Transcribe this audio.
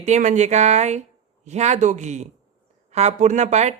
ते म्हणजे काय? ह्या दोघी. हा पूर्ण पार्ट.